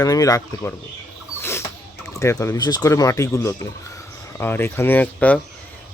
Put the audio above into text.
আমি রাখতে পারবো। ঠিক আছে, তাহলে বিশেষ করে মাটিগুলোকে। আর এখানে একটা।